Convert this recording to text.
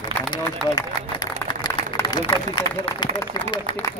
Jan Oswald. Wielka piłka 0 2 6.